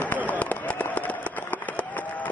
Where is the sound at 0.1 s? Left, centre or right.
Left.